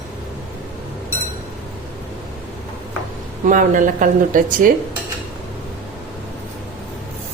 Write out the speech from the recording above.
மாவு நல்லா கலந்து விட்டாச்சு.